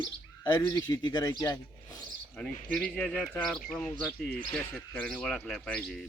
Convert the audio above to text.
आयुर्वेदिक शेती करायची आहे. आणि केळीच्या ज्या चार प्रमुख जाती त्या शेतकऱ्यांनी ओळखल्या पाहिजे.